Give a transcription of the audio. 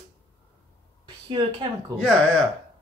Pure chemicals. Yeah.